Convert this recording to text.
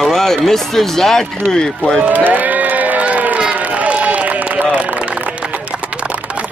All right, Mr. Zachary for.